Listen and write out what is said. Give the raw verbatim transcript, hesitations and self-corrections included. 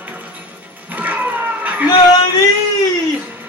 NANI?